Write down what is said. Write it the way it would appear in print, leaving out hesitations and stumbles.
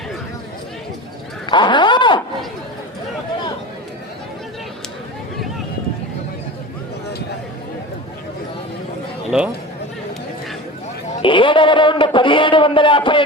ఆహా! హలో. ఏడవ రౌండ్ 1750.